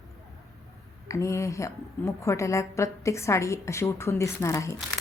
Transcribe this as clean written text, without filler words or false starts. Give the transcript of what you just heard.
आणि ह्या मुखवट्याला प्रत्येक साडी अशी उठून दिसणार आहे.